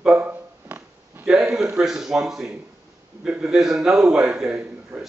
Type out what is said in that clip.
But gagging the press is one thing, but there's another way of gagging the press.